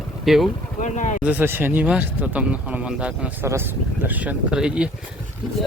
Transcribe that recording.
એવું. આજે છે શનિવાર, તો તમને હનુમાન દાદાના સરસ દર્શન કરી દઈએ.